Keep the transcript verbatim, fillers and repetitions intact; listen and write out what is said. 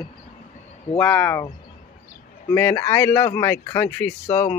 Wow. Man, I love my country so much.